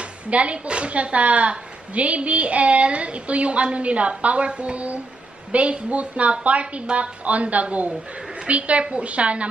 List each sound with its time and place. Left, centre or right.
0.0 s speech: right